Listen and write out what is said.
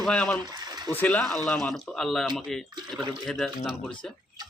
ভাই আমার ওসিলা, আল্লাহ আমাকে হেদায়েত দান করেছে।